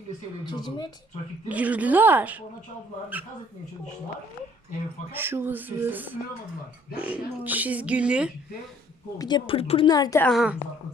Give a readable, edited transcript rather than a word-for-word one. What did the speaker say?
Girmedi. Girdiler. Korna çaldılar, ikaz etmeye çalıştılar. Fakat Şu vız vız. duyuramadılar. Çizgili. Bir de pırpır nerede? Aha.